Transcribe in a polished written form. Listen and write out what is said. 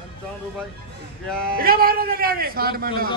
55 रुपये. 60.